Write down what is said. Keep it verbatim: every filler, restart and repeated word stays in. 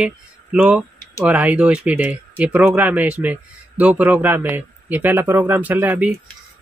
लो और हाई दो स्पीड है। ये प्रोग्राम है, इसमें दो प्रोग्राम है। ये पहला प्रोग्राम चल रहा है अभी।